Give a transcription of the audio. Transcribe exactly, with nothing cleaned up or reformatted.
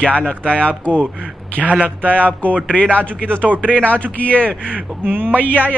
क्या लगता है आपको, क्या लगता है आपको? ट्रेन आ चुकी है दोस्तों, ट्रेन आ चुकी है। मैया।